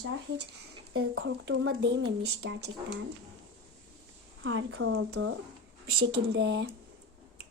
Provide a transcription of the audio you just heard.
Hiç korktuğuma değmemiş gerçekten. Harika oldu. Bu şekilde.